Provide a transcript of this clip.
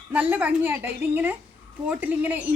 നല്ല ഭംഗിയാട്ടോ. ഇതിങ്ങനെ പോട്ടിലിങ്ങനെ.